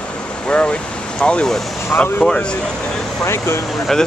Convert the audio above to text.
Where are we? Hollywood. Of course. Franklin.